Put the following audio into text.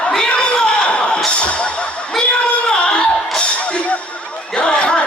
เมียมึงเหรอ เมียมึงเหรอ เดี๋ยวเราพลาด